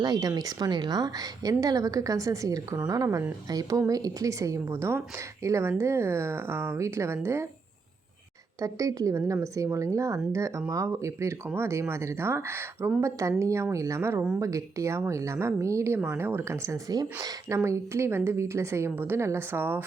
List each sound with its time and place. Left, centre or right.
0.0 s a woman's voice: right
8.6 s a woman's voice: right
16.9 s speech: right
17.5 s a woman's voice: right